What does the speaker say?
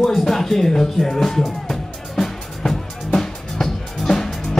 Boys back in. Okay, let's go.